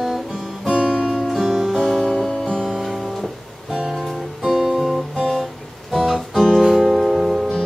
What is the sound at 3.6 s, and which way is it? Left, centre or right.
Music, centre.